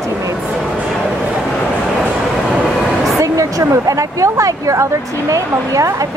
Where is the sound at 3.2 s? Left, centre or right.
Right.